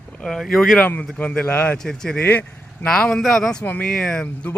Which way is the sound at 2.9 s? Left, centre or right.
Centre.